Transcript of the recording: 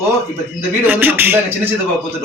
இப்போ இந்த வீடு வந்து நம்ம ஃபுல்லாக எங்க சின்ன சித்தப்பா கொடுத்துட்டோம்.